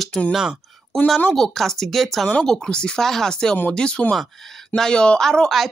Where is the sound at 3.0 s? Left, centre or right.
Centre.